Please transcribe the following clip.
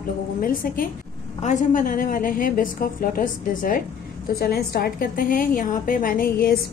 लोगों को मिल सकें। आज हम बनाने वाले हैं Biscoff lotus desert. तो चलें स्टार्ट करते हैं। यहाँ पे मैंने ये